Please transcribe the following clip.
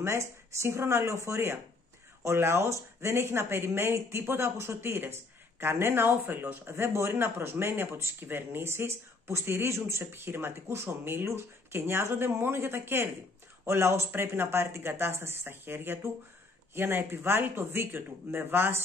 Σύγχρονα λεωφορεία. Ο λαός δεν έχει να περιμένει τίποτα από σωτήρες. Κανένα όφελος δεν μπορεί να προσμένει από τις κυβερνήσεις που στηρίζουν τους επιχειρηματικούς ομίλους και νοιάζονται μόνο για τα κέρδη. Ο λαός πρέπει να πάρει την κατάσταση στα χέρια του για να επιβάλλει το δίκαιο του με βάση